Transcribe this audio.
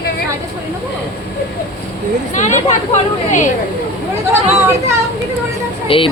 এই।